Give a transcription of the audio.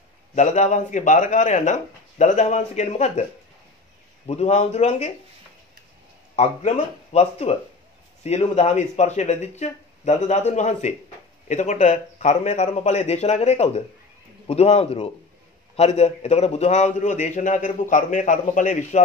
දළදා වහන්සේගේ බාරකාරයා නම් දළදා වහන්සේ කියන්නේ මොකද්ද? බුදුහාමුදුරුවන්ගේ අග්‍රම වස්තුව. සියලුම දහමේ ස්පර්ශය වැදිච්ච දන්ත ධාතුන් වහන්සේ. එතකොට කර්මය කර්මඵලය දේශනා කරේ කවුද? බුදුහාමුදුරුවෝ. හරිද? එතකොට බුදුහාමුදුරුවෝ දේශනා කරපු කර්මය කර්මඵලය විශ්වාස